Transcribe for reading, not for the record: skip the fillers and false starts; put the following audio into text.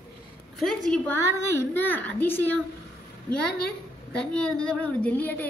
Friends, இங்கே பாருங்க என்ன அதிசயம். ஏங்க தண்ணியாக இருந்தது அப்புறம் ஒரு ஜெல்லியாட்டம்.